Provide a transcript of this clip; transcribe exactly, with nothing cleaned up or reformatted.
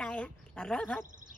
Đây á, là rớt hết.